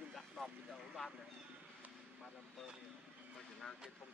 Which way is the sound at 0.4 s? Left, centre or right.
Centre.